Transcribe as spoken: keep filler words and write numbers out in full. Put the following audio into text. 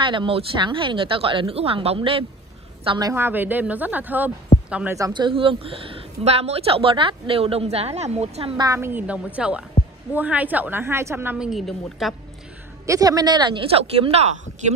Hai là màu trắng hay là người ta gọi là nữ hoàng bóng đêm. Dòng này hoa về đêm nó rất là thơm. Dòng này dòng chơi hương. Và mỗi chậu brat đều đồng giá là một trăm ba mươi nghìn đồng một chậu ạ. Mua hai chậu là hai trăm năm mươi nghìn được một cặp. Tiếp theo bên đây là những chậu kiếm đỏ. Kiếm